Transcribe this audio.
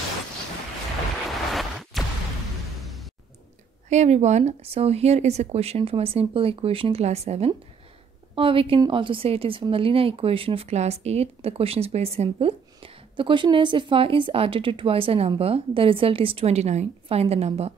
Hey everyone, so here is a question from a simple equation in class 7, or we can also say it is from the linear equation of class 8. The question is very simple. The question is, if 5 is added to twice a number, the result is 29. Find the number.